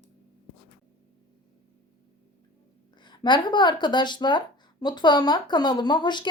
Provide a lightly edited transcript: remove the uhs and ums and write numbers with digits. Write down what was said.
Merhaba arkadaşlar, mutfağıma, kanalıma hoş geldiniz.